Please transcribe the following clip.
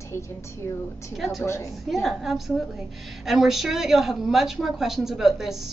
Taken to publishing. Get to us. Yeah, absolutely. And we're sure that you'll have much more questions about this.